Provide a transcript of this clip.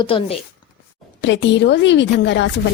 ప్రతిరోజు ఈ విధంగా రాశి.